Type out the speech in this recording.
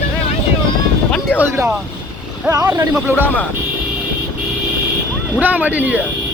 வண்டியை ஒதுக்குடா. ஏ ஆறு நடி மாப்பிள்ள, விடாம விடாம அடி நீ.